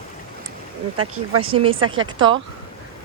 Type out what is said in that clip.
W takich właśnie miejscach jak to.